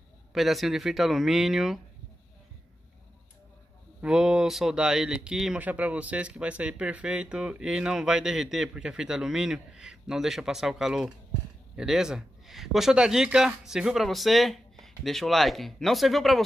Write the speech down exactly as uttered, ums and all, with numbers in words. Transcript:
Um pedacinho de fita alumínio. Vou soldar ele aqui e mostrar pra vocês que vai sair perfeito e não vai derreter, porque a fita alumínio não deixa passar o calor. Beleza? Gostou da dica? Serviu pra você? Deixa o like. Não serviu pra você?